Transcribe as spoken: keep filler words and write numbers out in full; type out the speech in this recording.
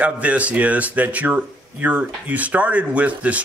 Of this is that you're, you're, you started with this.